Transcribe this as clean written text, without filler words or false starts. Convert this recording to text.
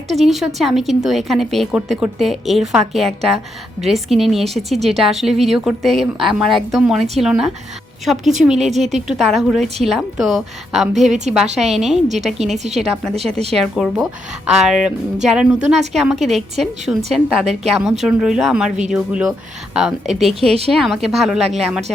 একটা জিনিস হচ্ছে, আমি কিন্তু এখানে পে করতে করতে এর ফাঁকে একটা ড্রেস কিনে নিয়ে এসেছি, যেটা আসলে ভিডিও করতে আমার একদম মনে ছিল না। সব কিছু মিলিয়ে যেহেতু একটু তাড়াহুড়োয় ছিলাম, তো ভেবেছি বাসায় এনে যেটা কিনেছি সেটা আপনাদের সাথে শেয়ার করব। আর যারা নতুন আজকে আমাকে দেখছেন, শুনছেন, তাদেরকে আমন্ত্রণ রইল আমার ভিডিওগুলো দেখে এসে আমাকে ভালো লাগলে আমার।